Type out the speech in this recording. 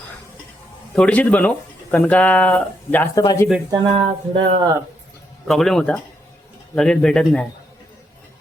थोडीशीच बनवू, कारण का जास्त भाजी भेटताना थोडा प्रॉब्लेम होता, लगेच भेटत नाही.